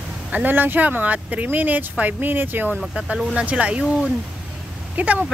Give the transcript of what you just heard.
Ano lang siya, mga 3 minutes, 5 minutes, yun, magtatalunan sila, ayun. Kita mo.